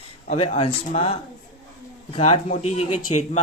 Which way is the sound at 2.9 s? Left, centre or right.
Left.